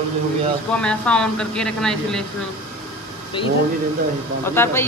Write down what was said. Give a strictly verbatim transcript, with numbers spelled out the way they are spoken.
इसको हम ऐसा ऑन करके रखना है इसलिए इसमें तो इधर अवतार भाई।